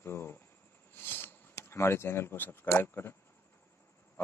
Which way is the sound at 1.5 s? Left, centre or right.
Left.